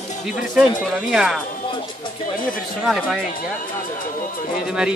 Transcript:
Vi presento la mia personale paella, vedete Maria.